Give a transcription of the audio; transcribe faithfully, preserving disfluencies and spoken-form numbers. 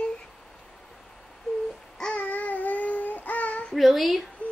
Really?